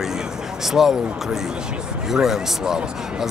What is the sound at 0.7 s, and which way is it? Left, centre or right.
Speech, centre.